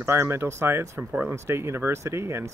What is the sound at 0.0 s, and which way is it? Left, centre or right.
Speech, right.